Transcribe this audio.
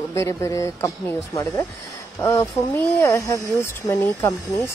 ಬೇರೆ ಬೇರೆ company use ಮಾಡಿದರೆ. For me, I have used many companies.